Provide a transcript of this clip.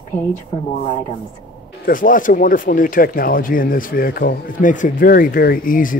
Page for more items. There's lots of wonderful new technology in this vehicle. It makes it very, very easy.